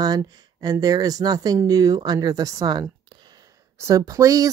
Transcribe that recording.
And there is nothing new under the sun. So please.